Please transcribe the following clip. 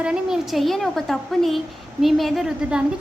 అని మీరు చెయ్యని ఒక తప్పుని మీ మీద రుద్దడానికి.